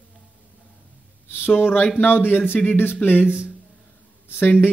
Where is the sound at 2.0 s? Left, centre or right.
Left.